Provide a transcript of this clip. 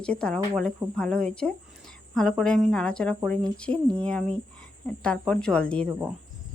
তারাও বলে খুব ভালো হয়েছে। ভালো করে আমি নাড়াচাড়া করে নিচ্ছি, নিয়ে আমি তারপর জল দিয়ে দেবো।